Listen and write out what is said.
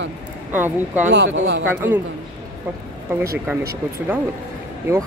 А, вулкан. вот это Лава, лава. Вот ну, положи камешек вот сюда вот. Его.